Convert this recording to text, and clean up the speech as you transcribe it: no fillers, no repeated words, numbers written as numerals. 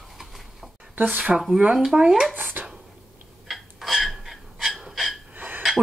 Das verrühren wir jetzt.